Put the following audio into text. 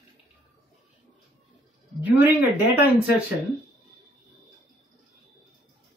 During a data insertion,